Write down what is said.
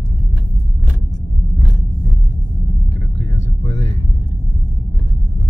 Creo que ya se puede.